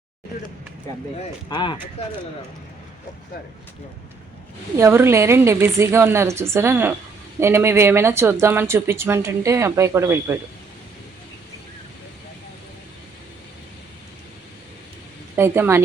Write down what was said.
ఎవరు లేరండి, బిజీగా ఉన్నారు. చూసారా, నేను ఇవి ఏమైనా చూద్దామని చూపించమంటుంటే అబ్బాయి కూడా వెళ్ళిపోయాడు. అయితే మనీ.